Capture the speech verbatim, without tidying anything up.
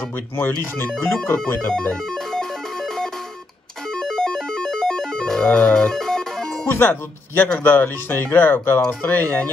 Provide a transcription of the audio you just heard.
Быть, мой личный глюк какой-то, блядь. Э, хуй знает, вот я когда лично играю, когда настроения нет.